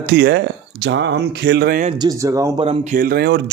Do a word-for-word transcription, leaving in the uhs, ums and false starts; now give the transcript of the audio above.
ही है जहां हम खेल रहे हैं, जिस जगहों पर हम खेल रहे हैं और।